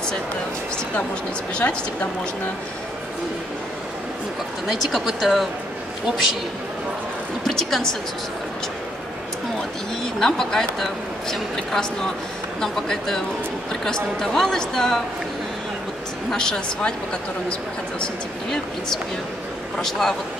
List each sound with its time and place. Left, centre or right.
1.5 s a woman's voice: left
4.6 s speech: centre
7.4 s speech: centre
10.2 s a woman's voice: centre
16.3 s a woman's voice: centre
18.0 s a woman's voice: centre